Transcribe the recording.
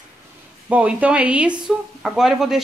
Bom, então é isso. Agora eu vou deixar